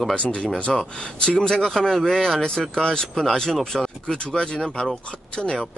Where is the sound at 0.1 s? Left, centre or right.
Left.